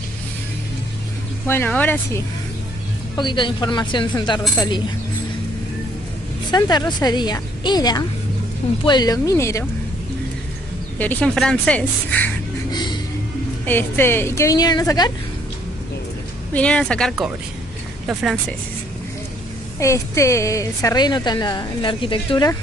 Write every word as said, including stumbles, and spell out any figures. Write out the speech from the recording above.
Bueno, ahora sí, un poquito de información de Santa Rosalía. Santa Rosalía era un pueblo minero de origen francés. Este, ¿y qué vinieron a sacar? Vinieron a sacar cobre, los franceses. Este, se renota en la, en la arquitectura.